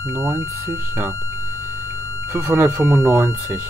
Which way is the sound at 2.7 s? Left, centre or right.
Centre.